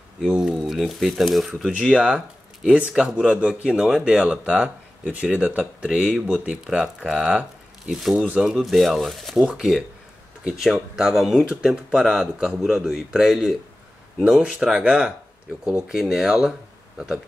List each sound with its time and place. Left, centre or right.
0.2 s speech: centre
0.8 s speech: centre
1.7 s speech: centre
6.0 s speech: centre
6.4 s speech: centre